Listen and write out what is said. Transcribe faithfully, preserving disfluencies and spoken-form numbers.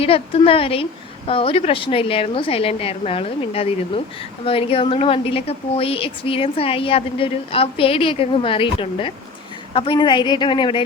വീടെത്തുന്നവരെയും ആ, ഒരു പ്രശ്നമില്ലായിരുന്നു. സൈലന്റ് ആയിരുന്നു ആള്, മിണ്ടാതിരുന്നു. അപ്പോൾ എനിക്ക് തോന്നുന്നു വണ്ടിയിലൊക്കെ പോയി എക്സ്പീരിയൻസ് ആയി അതിന്റെ ഒരു ആ പേടിയൊക്കെ അങ്ങ് മാറിയിട്ടുണ്ട്. അപ്പോൾ ഇനി ധൈര്യമായിട്ട് അവൻ എവിടെ.